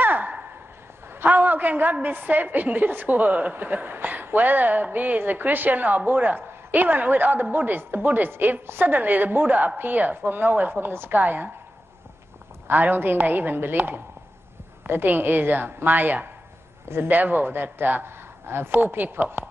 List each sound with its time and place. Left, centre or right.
0.0 s a sound: right
1.2 s a woman's voice: right
12.6 s a woman's voice: right
16.8 s a man's voice: right
17.1 s a woman's voice: right